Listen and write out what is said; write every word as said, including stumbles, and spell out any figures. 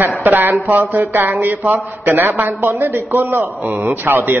ហាត់ប្រាណផង ធ្វើការងារផង កណាបានបុណ្យទេតេជគុណ? ឆោទៀត។